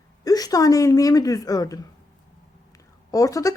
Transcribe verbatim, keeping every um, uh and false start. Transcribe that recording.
üç tane ilmeğimi düz ördüm. Ortada.